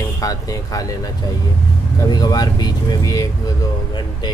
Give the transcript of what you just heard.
खाते हैं, खा लेना चाहिए। कभी कभार बीच में भी 1-2 घंटे।